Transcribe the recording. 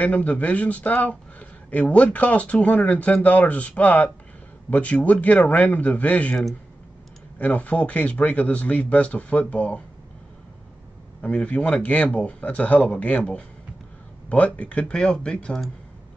Random division style. It would cost $210 a spot, but you would get a random division in a full case break of this Leaf Best of Football. I mean, if you want to gamble, that's a hell of a gamble. But it could pay off big time.